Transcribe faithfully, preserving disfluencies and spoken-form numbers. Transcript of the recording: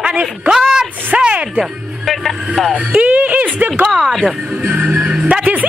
And if God said, He is the God that is